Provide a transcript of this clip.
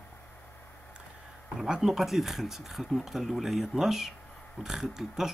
أربعة النقط اللي دخلت النقطة الأولى هي 12، ودخلت 13.